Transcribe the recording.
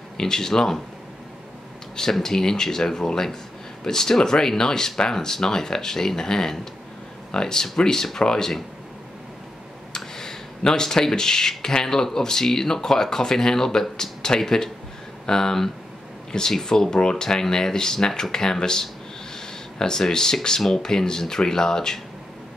Inches long, 17 inches overall length, but still a very nice balanced knife actually in the hand. It's really surprising. Nice tapered handle, obviously not quite a coffin handle, but tapered. You can see full broad tang there. This is natural canvas. Has those 6 small pins and 3 large.